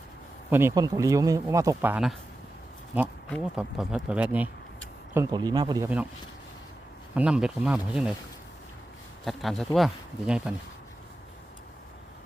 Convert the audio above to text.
วันนี้คนเกาหลีไม่มาตกป่านะ เหมาะโอ้ปลาแวดไง คนเกาหลีมาพอดีครับพี่น้อง มันนำเบ็ดผมมาบอกจังได จัดการซะตัวจะใหญ่ปานนี้